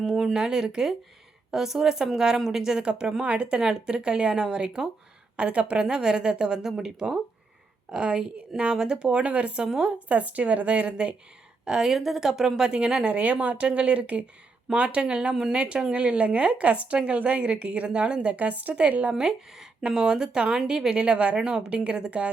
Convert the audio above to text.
3 நாள் இருக்குது. சூரசம்ஹாரம் முடிஞ்சதுக்கப்புறமா அடுத்த நாள் திருக்கல்யாணம் வரைக்கும், அதுக்கப்புறம் தான் விரதத்தை வந்து முடிப்போம். நான் வந்து போன வருஷமும் சஷ்டி விரதம் இருந்தேன். இருந்ததுக்கப்புறம் பார்த்திங்கன்னா நிறைய மாற்றங்கள் இருக்குது. மாற்றங்கள்னால் முன்னேற்றங்கள் இல்லைங்க, கஷ்டங்கள் தான் இருக்குது. இருந்தாலும் இந்த கஷ்டத்தை எல்லாமே நம்ம வந்து தாண்டி வெளியில் வரணும் அப்படிங்கிறதுக்காக.